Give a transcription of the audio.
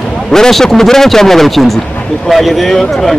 Wabashe kumugeraho cyangwa mwagarukiye inzira? Twagezeyo.